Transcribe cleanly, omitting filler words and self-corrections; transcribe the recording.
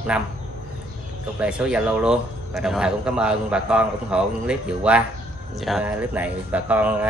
5, cũng là số Zalo luôn. Và đồng thời cũng cảm ơn bà con ủng hộ những clip vừa qua. Dạ. Clip này bà con.